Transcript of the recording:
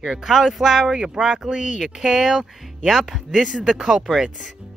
Your cauliflower, your broccoli, your kale. Yep, this is the culprit.